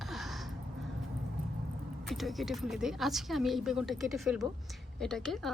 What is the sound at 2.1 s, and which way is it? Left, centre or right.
A woman's voice, centre.